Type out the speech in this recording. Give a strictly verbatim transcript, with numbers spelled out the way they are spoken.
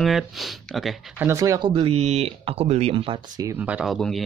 Oke, honestly aku beli aku beli empat sih, empat album gini.